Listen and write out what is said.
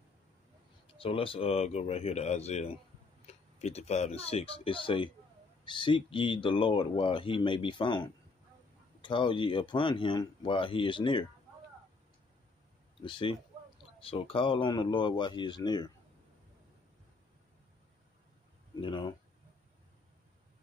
So let's go right here to Isaiah 55 and 6. It say, "Seek ye the Lord while he may be found. Call ye upon him while he is near." You see? So call on the Lord while he is near. You know.